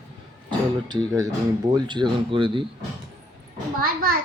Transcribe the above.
চলো ঠিক আছে, তুমি বলছো যখন করে দিই। বারবার।